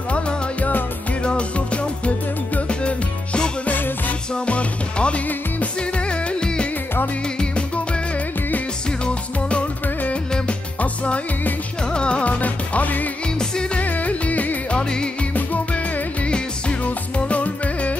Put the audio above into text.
Ալայա, երազով ճամփեդ եմ գտել, շողեր ես ինձ համար։ Արի իմ սիրելի, արի իմ գովելի, սիրուց մոլորվել եմ, ասա ինչ անեմ։ Արի իմ սիրելի, արի իմ գովելի, սիրուց մոլորվել։